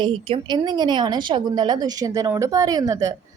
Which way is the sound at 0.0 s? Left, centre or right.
Right.